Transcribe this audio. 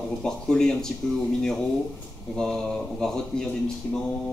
On va pouvoir coller un petit peu aux minéraux, on va retenir des nutriments.